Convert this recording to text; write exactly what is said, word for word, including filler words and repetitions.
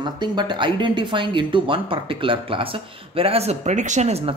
Nothing but identifying into one particular class, whereas prediction is nothing.